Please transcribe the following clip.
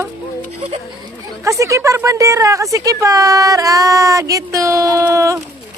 Kasih kibar bendera, kasih kibar. Ah, gitu.